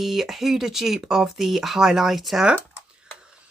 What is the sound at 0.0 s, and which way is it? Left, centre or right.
Speech, centre.